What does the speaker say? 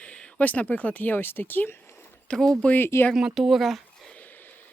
Ось, наприклад, є ось такі труби і арматура.